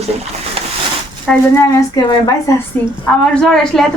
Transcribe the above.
তাই জন্য আমি আজকে মানে বাইসে আসছি। আমার জ্বর আসলে এত।